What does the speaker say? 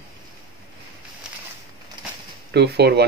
241.